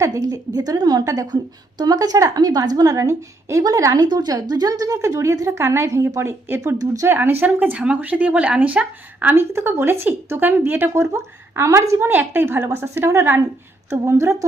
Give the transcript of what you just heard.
দেখলে, ভেতরের মনটা দেখুনি। তোমাকে ছাড়া আমি বাঁচবো না রানী। এই বলে রানী দুর্জয় দুজন দুজনকে জড়িয়ে ধরে কান্নায় ভেঙে পড়ে। এরপর দুর্জয় আনিশার মুখে ঝামা ঘষে দিয়ে বলে, আনিশা, আমি কি তোকে বলেছি তোকে আমি বিয়েটা করব? আমার জীবনে একটাই ভালোবাসা, সেটা হলো রানী। তো বন্ধুরা।